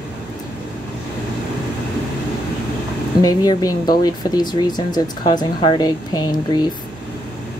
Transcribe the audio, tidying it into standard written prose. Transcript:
Maybe you're being bullied for these reasons. It's causing heartache, pain, grief.